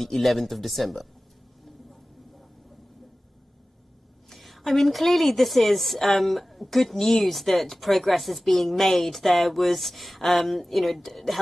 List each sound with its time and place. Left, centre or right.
0.0 s a woman's voice: centre
4.3 s a woman's voice: centre